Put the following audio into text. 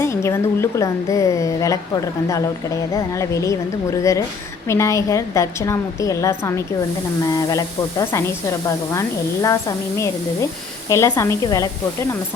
இங்கே வந்து உள்ளுக்குள்ளே வந்து விளக்கு போடுறதுக்கு வந்து அலௌட் கிடையாது. அதனால் வெளியே வந்து முருகர், விநாயகர், தட்சிணாமூர்த்தி எல்லா சாமிக்கும் வந்து நம்ம விளக்கு போட்டோம். சனீஸ்வர பகவான் எல்லா சாமியுமே இருந்தது. எல்லா சாமிக்கும் விளக்கு போட்டு நம்ம.